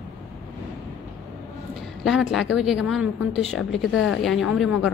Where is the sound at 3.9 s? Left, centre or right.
Left.